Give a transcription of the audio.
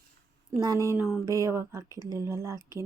ನಾನೇನು ಬೇಯೋವಾಗ ಹಾಕಿರಲಿಲ್ವಲ್ಲ ಅಕ್ಕಿನ.